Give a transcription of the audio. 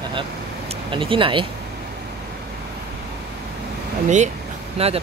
นะครับ อันนี้ที่ไหน อันนี้น่าจะ